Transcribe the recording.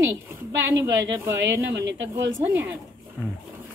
नि बानी भएर भएन भने त गोल्छ नि हात।